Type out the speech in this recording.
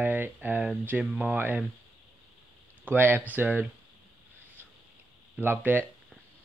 Jim Martin. Great episode. Loved it.